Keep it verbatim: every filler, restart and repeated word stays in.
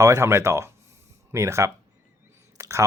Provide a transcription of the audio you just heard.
เขาให้ทำอะไรต่อ นี่นะครับ